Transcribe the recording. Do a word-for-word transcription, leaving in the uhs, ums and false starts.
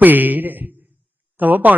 ပေတဲ့သဘောပေါက်။